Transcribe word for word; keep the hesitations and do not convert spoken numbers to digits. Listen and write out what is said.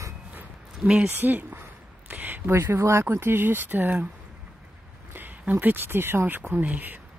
Mais aussi, bon, je vais vous raconter juste euh, un petit échange qu'on a eu.